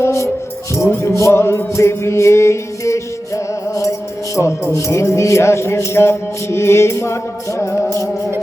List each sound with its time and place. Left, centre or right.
0.0 s music: left